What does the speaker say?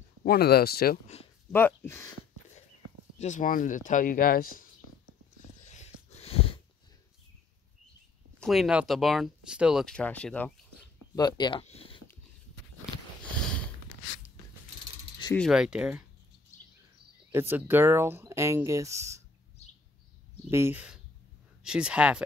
One of those two. But just wanted to tell you guys. Cleaned out the barn. Still looks trashy though. But yeah. She's right there. It's a girl Angus beef. She's half.